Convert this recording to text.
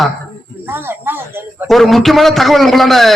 என்னங்க என்னங்க கேள்விப்பட்டேன்? ஒரு முக்கியமான தகவல் உங்களால.